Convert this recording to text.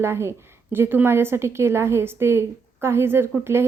आहे. जे तू माझ्यासाठी केलं आहेस ते काही जर कुठल्याही.